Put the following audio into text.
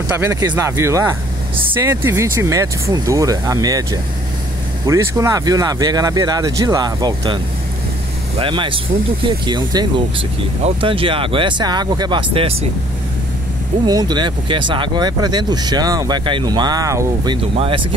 Tá vendo aqueles navios lá? 120 metros de fundura, a média. Por isso que o navio navega na beirada de lá, voltando. Lá é mais fundo do que aqui, não tem louco isso aqui. Olha o tanto de água. Essa é a água que abastece o mundo, né? Porque essa água vai para dentro do chão, vai cair no mar ou vem do mar. Essa aqui